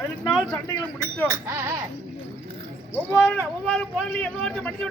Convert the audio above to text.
18 நாள் சண்டைகளை முடித்தோம். ஒவ்வொரு போரிலையும் எல்லோருக்கும் மடித்து.